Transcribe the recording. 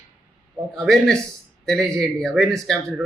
Awareness తెలియజేయండి. Awareness camps.